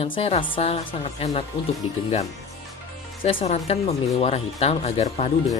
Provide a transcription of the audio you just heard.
Yang saya rasa sangat enak untuk digenggam. Saya sarankan memilih warna hitam agar padu dengan